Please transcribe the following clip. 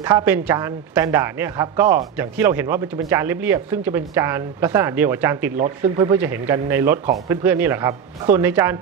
ถ้าเป็นจาน standard เนี่ยครับก็อย่างที่เราเห็นว่ามันจะเป็นจานเรียบๆซึ่งจะเป็นจานลักษณะเดียวกับจานติดรถซึ่งเพื่อนๆจะเห็นกันในรถของเพื่อนๆนี่แหละครับส่วนในจาน